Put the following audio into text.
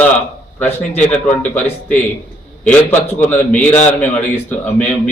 ప్రశ్నించేటటువంటి పరిస్థితి ఏర్పరచుకున్నది మీరా అని మేము.